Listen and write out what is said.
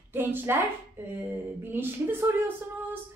Gençler bilinçli mi soruyorsunuz?